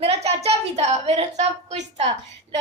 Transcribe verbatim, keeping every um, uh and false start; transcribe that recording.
मेरा चाचा भी था, मेरा सब कुछ था।